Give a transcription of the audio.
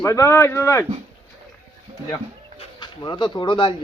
બસ બસ બસ. લ્યો. મને તો થોડો દાલ.